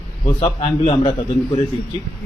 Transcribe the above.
ও সব অ্যাঙ্গেলে আমরা তদন্ত করে দেখছি।